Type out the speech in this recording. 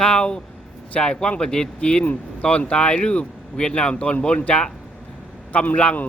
เข้าชายกว้างประเทศจีนตอนใต้หรือเวียดนามตอนบนจะ กำลัง